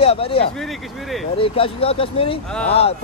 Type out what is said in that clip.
Kashmiri, Kashmiri. Very Kashmiri, Kashmiri? Ah.